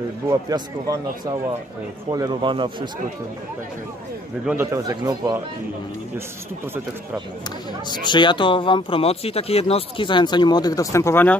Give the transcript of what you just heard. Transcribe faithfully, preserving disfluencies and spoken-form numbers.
Była piaskowana cała, polerowana, wszystko tym, także wygląda teraz jak nowa i jest w stu procentach sprawna. Sprzyja to Wam promocji takiej jednostki, zachęcaniu młodych do wstępowania?